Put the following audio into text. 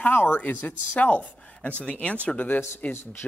Power is itself. And so the answer to this is